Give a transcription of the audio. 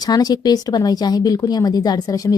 छान अशी एक पेस्ट बनवायची आहे. बिलकुल यामध्ये जाडसर अशा.